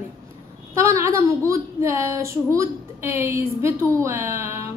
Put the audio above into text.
طبعا عدم وجود شهود يثبتوا.